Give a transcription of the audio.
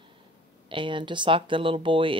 And just like the little boy